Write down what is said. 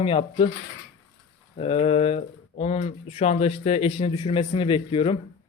Yaptı. Onun şu anda işte eşini düşürmesini bekliyorum.